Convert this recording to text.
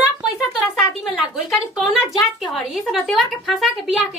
पैसा तोरा शादी में लाग गइल, कनी कौना जात के हरी सब देवर के फंसा के बियाह।